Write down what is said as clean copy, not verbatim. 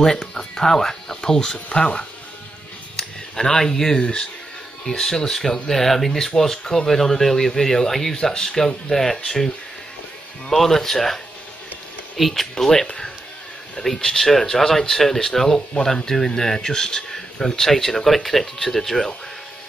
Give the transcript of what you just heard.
Blip of power, a pulse of power. And I use the oscilloscope there. I mean, this was covered on an earlier video. I use that scope there to monitor each blip of each turn. So as I turn this, now look what I'm doing there, just rotating. I've got it connected to the drill.